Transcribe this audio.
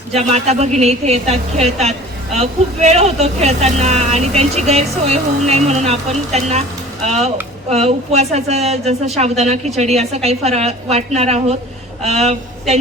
ज्या माता भगिनी इथे येतात, खेळतात, खूप वेळ होतो खेळताना आणि त्यांची गैरसोय होऊ नये म्हणून आपण त्यांना उपवासाचं जसं साबुदाणा खिचडी असं काही फराळ वाटणार आहोत.